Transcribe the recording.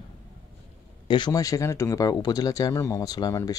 এ সময় সেখানে টুঙ্গিপাড়া উপজেলা চেয়ারম্যান মোহাম্মদ সোলাইমান।